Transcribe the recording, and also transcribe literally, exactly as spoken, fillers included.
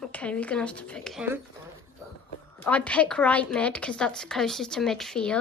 Okay, we're gonna have to pick him. I pick right mid because that's closest to midfield.